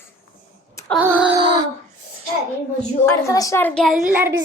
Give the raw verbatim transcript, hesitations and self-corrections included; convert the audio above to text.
Aa, Her yerim acıyor. Arkadaşlar geldiler biz.